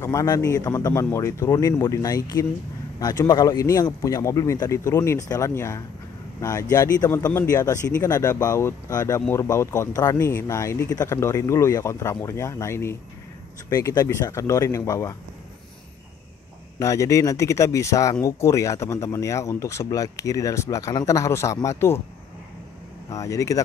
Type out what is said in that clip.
Kemana nih teman-teman, mau diturunin mau dinaikin. Nah cuma kalau ini yang punya mobil minta diturunin setelannya. Nah jadi teman-teman di atas ini kan ada baut, ada mur baut kontra nih. Nah ini kita kendorin dulu ya kontra murnya. Nah ini supaya kita bisa kendorin yang bawah. Nah jadi nanti kita bisa ngukur ya teman-teman ya, untuk sebelah kiri dan sebelah kanan kan harus sama tuh. Nah jadi kita